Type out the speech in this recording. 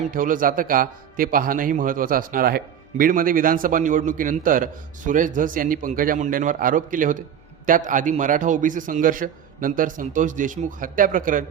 ठेवलं जातं का ते पाहणंही महत्त्वाचं असणार आहे. बीडमध्ये विधानसभा निवडणुकीनंतर सुरेश धस यांनी पंकजा मुंडेंवर आरोप केले होते. त्यात आधी मराठा ओबीसी संघर्ष, नंतर संतोष देशमुख हत्या प्रकरण.